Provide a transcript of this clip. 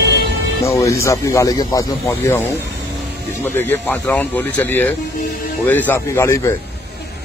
मैं ओवैसी साहब की गाड़ी के पास में पहुंच गया हूँ। इसमें देखिए 5 राउंड गोली चली है ओवैसी साहब की गाड़ी पे।